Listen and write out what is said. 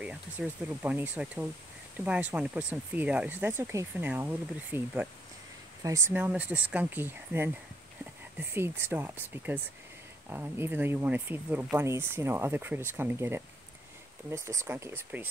Because there's little bunny, so I told Tobias wanted to put some feed out. I said, that's okay for now, a little bit of feed, but if I smell Mr. Skunkie, then the feed stops, because even though you want to feed little bunnies, you know, other critters come and get it. But Mr. Skunkie is pretty